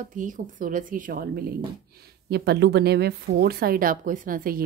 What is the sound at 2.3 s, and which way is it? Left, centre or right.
A woman's voice, right.